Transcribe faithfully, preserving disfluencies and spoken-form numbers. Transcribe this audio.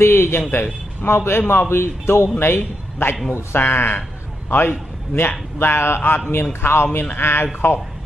ទីអញ្ចឹងទៅ មកពីអី? មកពីទោសនៃដាច់មុសា។ ហើយអ្នកដែលអត់មានខោមានអាវខុស។